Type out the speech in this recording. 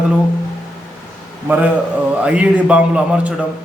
మరి ఐఈడి బాంబులు అమర్చడం.